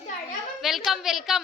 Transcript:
Welcome, welcome.